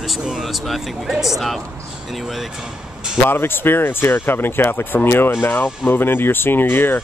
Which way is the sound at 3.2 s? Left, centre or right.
Left.